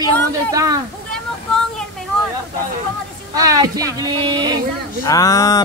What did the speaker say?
¿Dónde está? Juguemos con el mejor, porque así podemos decir una Ay, chiquilín. Ah,